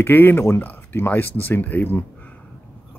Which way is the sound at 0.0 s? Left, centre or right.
Left.